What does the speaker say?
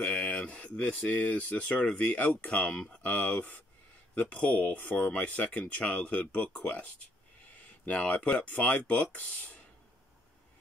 And this is the sort of the outcome of the poll for my second childhood book quest. Now, I put up 5 books.